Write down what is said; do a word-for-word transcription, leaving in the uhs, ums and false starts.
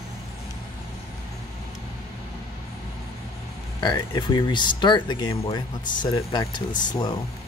Alright, if we restart the Game Boy, let's set it back to the slow.